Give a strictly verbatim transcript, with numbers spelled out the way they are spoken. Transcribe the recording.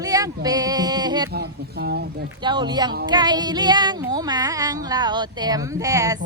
เลี้ยงเป็ด เจ้าเลี้ยงไก่เลี้ยงหมูหมาอังเหล่าเต็มแท้.